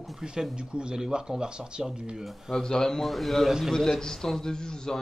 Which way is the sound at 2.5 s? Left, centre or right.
Left.